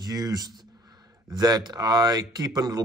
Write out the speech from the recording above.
Used that I keep a little